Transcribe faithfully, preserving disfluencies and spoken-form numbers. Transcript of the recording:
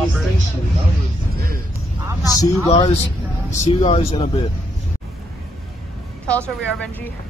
See you guys. See you guys in a bit. Tell us where we are, Benji.